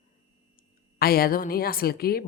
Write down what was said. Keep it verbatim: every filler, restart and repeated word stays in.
ఆ ఎదవని అసలుకి.